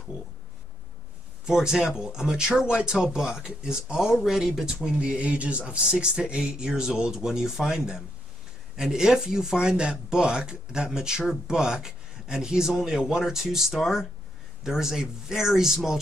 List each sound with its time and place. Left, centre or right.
1.4 s speech: centre
4.8 s speech: right